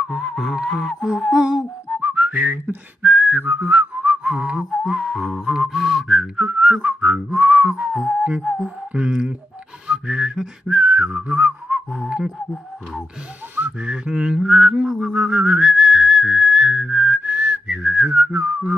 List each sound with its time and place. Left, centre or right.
0.0 s music: centre
2.0 s whistling: right
4.6 s music: centre
6.0 s music: centre
6.5 s whistling: right
9.8 s music: centre
10.8 s whistling: right
13.8 s whistling: centre